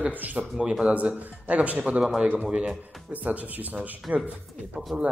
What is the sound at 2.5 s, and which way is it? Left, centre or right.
Speech, right.